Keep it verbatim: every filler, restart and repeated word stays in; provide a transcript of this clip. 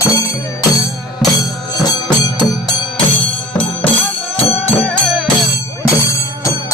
(no speech)